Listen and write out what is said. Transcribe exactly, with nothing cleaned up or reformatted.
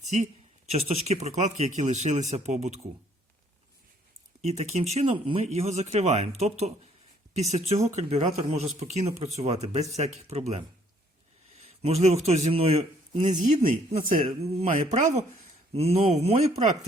Ці часточки прокладки, які лишилися по ободку. І таким чином ми його закриваємо. Тобто після цього карбюратор може спокійно працювати без всяких проблем. Можливо, хтось зі мною не згідний, на це має право, але в моїй практиці.